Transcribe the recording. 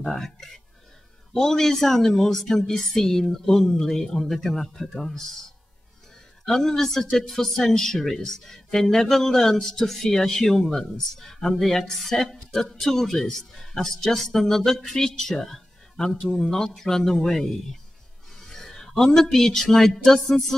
Back. All these animals can be seen only on the Galapagos. Unvisited for centuries, they never learned to fear humans, and they accept a tourist as just another creature and do not run away. On the beach lie dozens